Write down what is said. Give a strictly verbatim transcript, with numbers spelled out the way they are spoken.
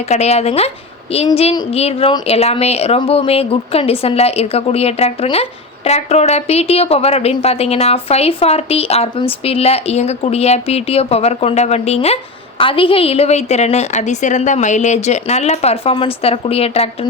கிடையாதுங்க. இன்ஜின், கீர் கிரவுண்ட் எல்லாமே ரொம்பவுமே குட் கண்டிஷனில் இருக்கக்கூடிய டிராக்டருங்க. டிராக்டரோட பிடிஓ பவர் அப்படின்னு பார்த்தீங்கன்னா five forty RPM ஸ்பீடில் இயங்கக்கூடிய பிடிஓ பவர் கொண்ட வண்டிங்க. அதிக இழுவை திறன், அதிசிறந்த மைலேஜ், நல்ல பர்ஃபார்மன்ஸ் தரக்கூடிய டிராக்டர்னு.